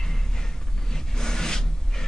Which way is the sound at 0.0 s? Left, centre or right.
Centre.